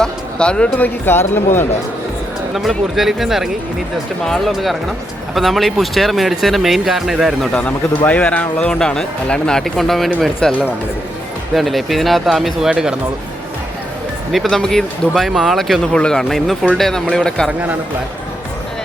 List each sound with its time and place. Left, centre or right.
0.0 s speech: centre
1.0 s speech: left
2.6 s speech: centre
7.5 s a man's voice: centre
14.3 s a man's voice: centre